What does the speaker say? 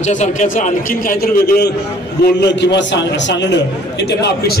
आमच्यासारख्याचं आणखीन काहीतरी वेगळं बोलणं किंवा सांगणं हे त्यांना अपेक्षित.